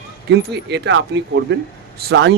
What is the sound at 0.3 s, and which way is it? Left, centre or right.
Speech, right.